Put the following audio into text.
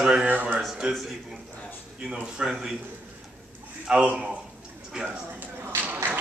Right here are as good people, you know, friendly. I love them all, to be honest.